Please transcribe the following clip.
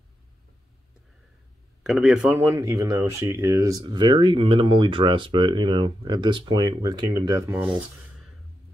Gonna be a fun one, even though she is very minimally dressed, but, you know, at this point with Kingdom Death models,